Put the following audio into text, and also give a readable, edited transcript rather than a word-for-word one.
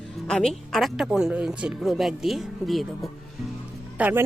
আমি আর একটা 15 ইঞ্চির গ্রো ব্যাগ দিয়ে দিয়ে দেবো। তার মানে।